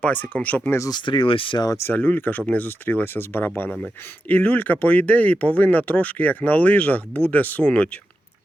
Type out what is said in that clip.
Пасіком, щоб не зустрілися оця люлька, щоб не зустрілася з барабанами. І люлька, по ідеї, повинна трошки, як на лижах, буде сунуть.